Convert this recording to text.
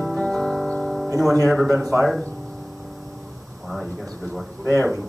Anyone here ever been fired? Wow, you guys are good workers. There we